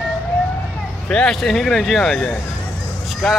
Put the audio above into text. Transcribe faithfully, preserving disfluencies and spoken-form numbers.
Festa em Rio Grandina, gente. Os caras